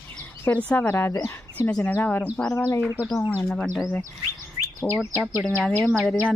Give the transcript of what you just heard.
பெருசாக வராது, சின்ன சின்னதாக வரும். பரவாயில்ல, இருக்கட்டும், என்ன பண்ணுறது, போட்டால் பிடுங்க. அதே மாதிரி தான்.